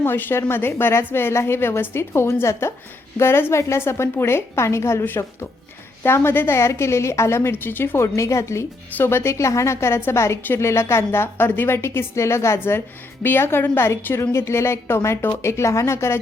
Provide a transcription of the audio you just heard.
मॉइश्चरमध्ये बऱ्याच वेळेला हे व्यवस्थित होऊन जातं. गरज वाटल्यास आपण पुढे पाणी घालू शकतो. त्यामध्ये तयार केलेली आलं मिरचीची फोडणी घातली. सोबत एक लहान आकाराचा बारीक चिरलेला कांदा, अर्धी वाटी किसलेलं गाजर, बिया काढून बारीक चिरून घेतलेला एक टोमॅटो, एक लहान आकाराची.